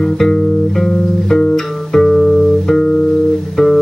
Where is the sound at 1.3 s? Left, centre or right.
Centre.